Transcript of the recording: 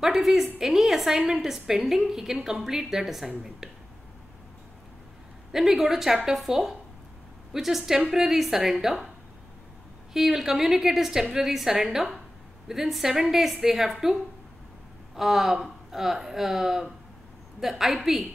But if any assignment is pending, he can complete that assignment. Then we go to chapter 4, which is temporary surrender. He will communicate his temporary surrender. Within 7 days, they have to, the IP.